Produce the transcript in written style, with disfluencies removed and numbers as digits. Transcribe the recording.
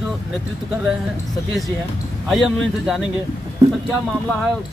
जो नेतृत्व कर रहे हैं सतीश जी हैं, आइए हम लोग इनसे जानेंगे सर क्या मामला है।